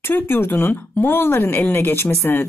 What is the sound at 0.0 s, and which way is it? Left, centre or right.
Speech, left.